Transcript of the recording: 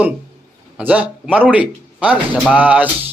हा, जा मार उडी मार, शाबास.